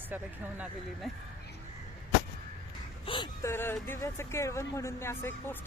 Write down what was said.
त्याला घेऊन आलेली नाही. तर दिव्याचं केळवण म्हणून मी असं एक पोस्ट.